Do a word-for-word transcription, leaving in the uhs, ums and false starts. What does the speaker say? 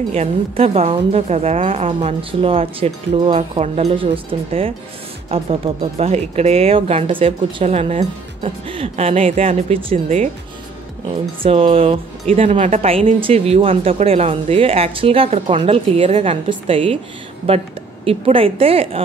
ఎంత బాగుందో కదా ఆ మంచులో ఆ చెట్లు ఆ కొండలు చూస్తుంటే. అబ్బబ్బబ్బబ్బా, ఇక్కడే ఒక గంట సేపు కూర్చోవాలని అని అయితే అనిపించింది. సో ఇదనమాట పైనుంచి వ్యూ అంతా కూడా ఇలా ఉంది. యాక్చువల్గా అక్కడ కొండలు క్లియర్గా కనిపిస్తాయి, బట్ ఇప్పుడైతే.